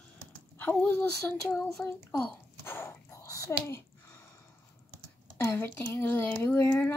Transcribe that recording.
How was the center over? Oh, say. Everything's everywhere.